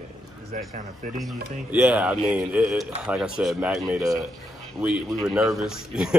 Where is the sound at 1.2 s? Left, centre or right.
Centre.